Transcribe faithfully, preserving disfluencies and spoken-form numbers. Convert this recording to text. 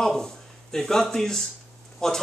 Problem. They've got these